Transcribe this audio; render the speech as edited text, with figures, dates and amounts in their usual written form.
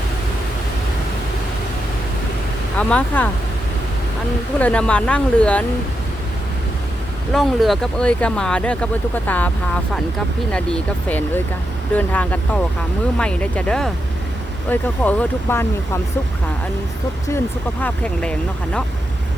เอามาค่ะ อันผู้เลยนะมานั่งเรือ ล่องเรือกับเอ้ยกะมาเด้อกับเอ้ยตุ๊กตาพาฝันกับพี่นาดีกับแฟนเอ้ยกะเดินทางกันต่อค่ะ มื้อใหม่ได้อจ้ะเด้อ เอ้ยก็ขอให้ทุกบ้านมีความสุขค่ะ อันสดชื่นสุขภาพแข็งแรงเนาะค่ะเนาะ